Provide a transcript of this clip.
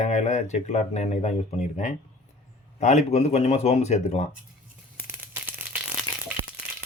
தேங்காயில் செக்கில் ஆட்டின எண்ணெய் தான் யூஸ் பண்ணியிருக்கேன். தாளிப்புக்கு வந்து கொஞ்சமாக சோம்பு சேர்த்துக்கலாம்.